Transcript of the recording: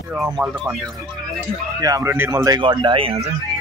यो मैले त कन्टिन्यू। यो हाम्रो निर्मल दाईको अड्डा है यहाँ चाहिँ।